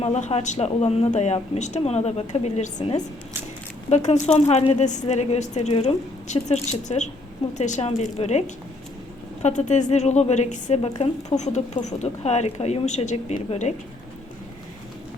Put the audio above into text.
Harçla olanını da yapmıştım. Ona da bakabilirsiniz. Bakın son halini de sizlere gösteriyorum. Çıtır çıtır muhteşem bir börek. Patatesli rulo börek ise bakın pofuduk pofuduk harika yumuşacık bir börek.